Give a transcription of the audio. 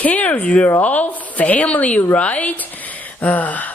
Cares? We're all family, right?